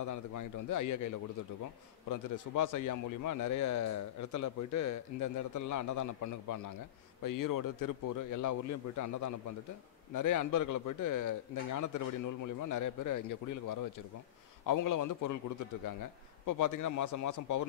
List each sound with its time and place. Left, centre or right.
0.0 s a man's voice: left